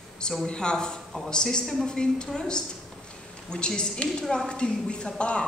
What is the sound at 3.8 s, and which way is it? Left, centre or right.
A woman's voice, centre.